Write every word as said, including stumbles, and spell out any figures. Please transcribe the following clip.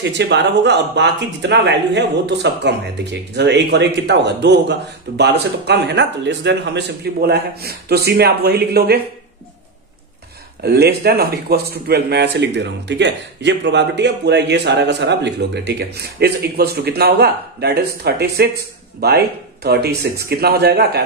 छह छह बारह होगा और बाकी जितना वैल्यू है वो तो सब कम है। देखिए एक और एक कितना होगा, दो होगा, तो बारह से तो कम है ना, तो लेस देन हमें सिंपली बोला है। तो सी में आप वही लिख लोगे, लेस देन और equals to twelve, मैं ऐसे लिख दे रहा हूं, ठीक है। ये प्रोबेबिलिटी है पूरा, ये सारा का सारा आप लिख लोगे, ठीक है। Is equals to कितना होगा, that is thirty six by thirty six, कितना हो जाएगा?